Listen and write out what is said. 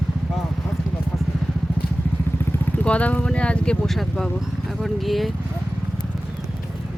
গদা ভবনে আজকে প্রসাদ পাবো। এখন গিয়ে।